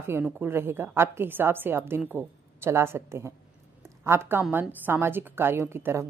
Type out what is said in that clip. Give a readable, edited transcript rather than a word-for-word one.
अनुकूल रहेगा। आपके हिसाब से आप दिन को चला सकते हैं। आपका मन सामाजिक कार्यों की तरफ।